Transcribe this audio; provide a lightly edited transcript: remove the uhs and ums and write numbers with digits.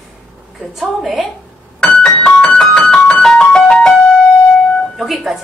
그 처음에 여기까지.